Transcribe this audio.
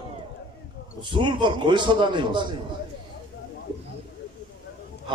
रसूल पर कोई सौदा नहीं हो सकता।